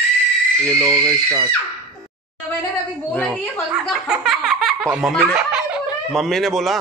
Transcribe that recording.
ये लोग स्टार्ट। तो मैंने अभी बोला नहीं है पंखा। मम्मी ने बोला।